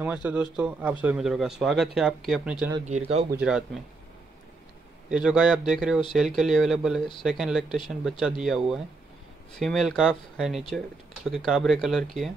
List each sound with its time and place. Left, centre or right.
0.0 s speech: centre
2.8 s speech: right
3.3 s speech: centre
5.1 s speech: centre